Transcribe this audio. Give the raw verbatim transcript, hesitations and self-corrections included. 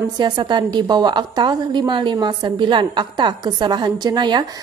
Siasatan di bawah Akta lima lima sembilan Akta Kesalahan Jenayah.